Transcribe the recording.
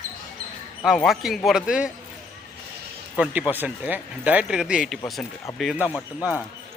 ஆனால் வாக்கிங் போகிறது 20%, டயட் இருக்கிறது 80%. அப்படி இருந்தால் மட்டும்தான்.